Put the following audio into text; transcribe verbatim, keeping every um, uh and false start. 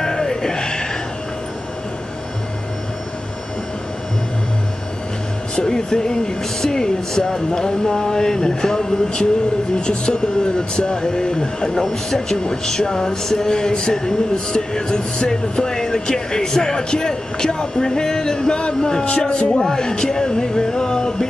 So you think you can see inside my mind? You probably could if you just took a little time. I know exactly what you're trying to say. Sitting in the stairs and same and playing the game. So I can't comprehend in my mind just why you can't leave it all be.